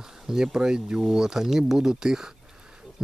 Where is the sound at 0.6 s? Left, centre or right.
Right.